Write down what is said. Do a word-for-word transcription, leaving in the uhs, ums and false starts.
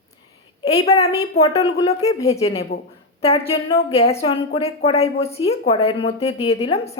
এইবার আমি পটলগুলোকে ভেজে নেব। তার জন্য গ্যাস অন করে কড়াই বসিয়ে কড়াইয়ের মধ্যে দিয়ে দিলাম।